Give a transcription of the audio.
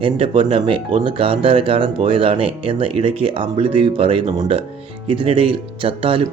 എന്റെ പൊന്നമ്മേ, ഒന്ന് കാന്താര കാണാൻ പോയതാണേ എന്ന് ഇടയ്ക്ക് അമ്പിളിദേവി പറയുന്നുമുണ്ട്. ഇതിനിടയിൽ ചത്താലും